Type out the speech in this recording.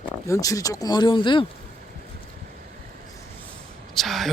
연출이 조금 어려운데요. 자,